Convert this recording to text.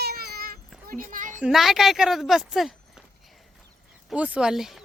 नाही काय करत, बस चल. ऊसवाले.